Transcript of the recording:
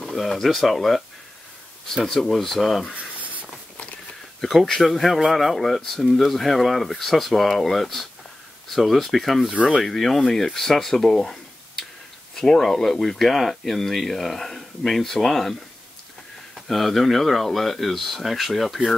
This outlet, since it was the coach doesn't have a lot of outlets and doesn't have a lot of accessible outlets, so this becomes really the only accessible floor outlet we've got in the main salon. The only other outlet is actually up here.